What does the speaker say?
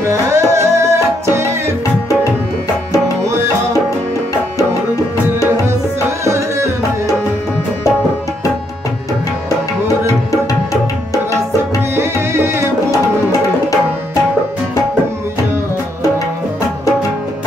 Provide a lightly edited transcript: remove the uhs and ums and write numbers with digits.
मैं चीख खोया और फिर हंसने अमृत रस की बूंद तुम याद।